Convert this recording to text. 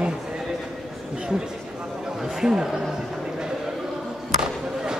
Je filme.